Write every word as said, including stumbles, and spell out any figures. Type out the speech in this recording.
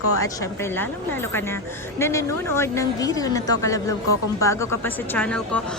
Ko at syempre lalong-lalo ka na na nanonood ng video na to, kalablab ko. Kung bago ka pa sa channel ko,